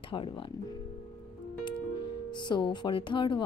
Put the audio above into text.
Third one. So for the third